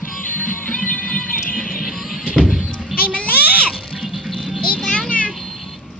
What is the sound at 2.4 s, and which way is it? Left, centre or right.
Music, centre.